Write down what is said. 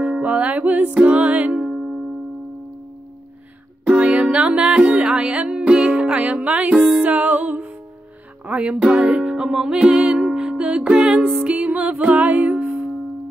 While I was gone. I am not mad, I am me, I am myself. I am but a moment in the grand scheme of life.